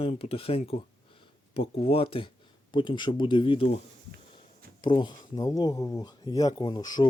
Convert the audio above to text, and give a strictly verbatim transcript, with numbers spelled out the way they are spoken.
Потихеньку пакувати. Потім ще буде відео про налогову, як воно, що.